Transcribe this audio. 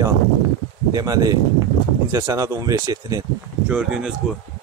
Deməli, İncəsənət Universitetinin gördüyünüz bu.